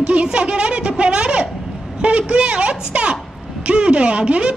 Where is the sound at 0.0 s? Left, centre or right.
Right.